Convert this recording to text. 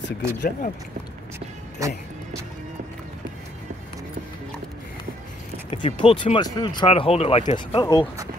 It's a good job. Dang. If you pull too much food, try to hold it like this. Uh-oh.